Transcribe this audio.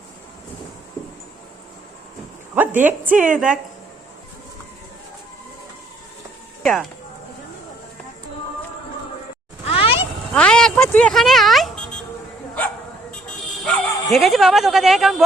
আবার দেখছে, দেখ। আয় আয় একবার তুই এখানে আয়। দেখেছি বাবা তোকে দেখে কেমন।